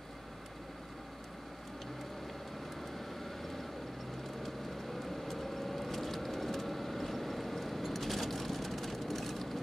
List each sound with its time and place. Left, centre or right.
5.0 s vehicle: centre